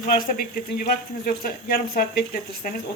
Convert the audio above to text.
Varsa bekletin. Vaktiniz yoksa yarım saat bekletirseniz.